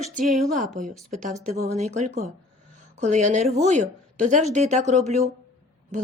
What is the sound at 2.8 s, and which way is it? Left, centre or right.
Speech, right.